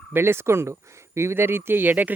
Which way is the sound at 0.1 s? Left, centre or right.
Right.